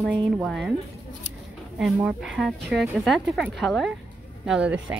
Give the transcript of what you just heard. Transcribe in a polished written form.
Lane ones. And more Patrick. Is that different color? No, they're the same.